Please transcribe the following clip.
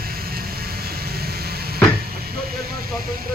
78માં સ્વાતંત્ર્ય.